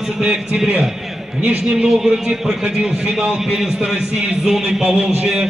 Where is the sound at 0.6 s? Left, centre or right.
Centre.